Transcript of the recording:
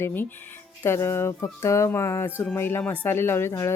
मी. तर फक्त सुरमईला मसाले लावलेत, हळद.